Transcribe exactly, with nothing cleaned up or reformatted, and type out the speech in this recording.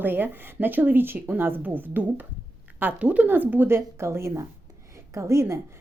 Але на чоловічій у нас був дуб, а тут у нас буде калина. Калина.